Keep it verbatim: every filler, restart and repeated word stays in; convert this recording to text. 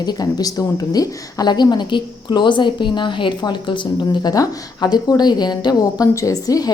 కనిపిస్తూ ఉంటుంది. అలాగే మనకి క్లోజ్ అయిపోయిన హెయిర్ ఫాలికల్స్ ఉంటుంది కదా, అది కూడా ఇదేంటంటే ఓపెన్ చేసి.